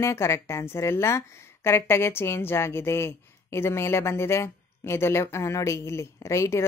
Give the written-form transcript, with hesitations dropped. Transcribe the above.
Correct answer. ಎಲ್ಲ ಕರೆಕ್ಟಾಗೆ change ಆಗಿದೆ. ಇದು ಮೇಲೆ ಬಂದಿದೆ, ಇದು ಲೆಫ್ಟ್ ನೋಡಿ, ಇಲ್ಲಿ ರೈಟ್ ಇರೋ.